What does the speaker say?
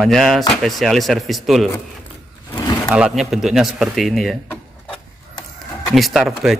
Namanya spesialis service tool. Alatnya bentuknya seperti ini ya. Mistar.